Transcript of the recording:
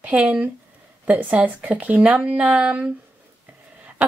Pin that says Cookie Num Num. A